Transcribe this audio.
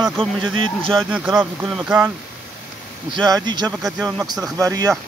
لكم من جديد مشاهدينا الكرام في كل مكان، مشاهدي شبكة يمن مكس الإخبارية.